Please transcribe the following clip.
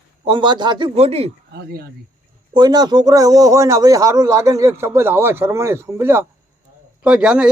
આમ વાત સાચી ખોટી? કોઈના છોકરો એવો હોય ને હવે સારું લાગે ને એક શબ્દ આવા શરમણે સાંભળ્યા તો જેને.